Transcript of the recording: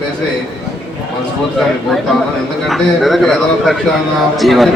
చెప్పేసి మనస్ఫూర్తిగా నేను కోరుతా ఉన్నాను. ఎందుకంటే పేదల పక్షాన.